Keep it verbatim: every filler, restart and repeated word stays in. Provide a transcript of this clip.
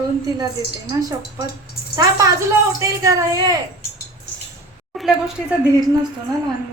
तिला देते ना शपथ. थांब, बाजूला हॉटेल करा. हे कुठल्या गोष्टीचा धीर नसतो ना लहान.